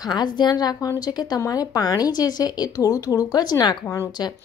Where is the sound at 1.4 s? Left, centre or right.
Left.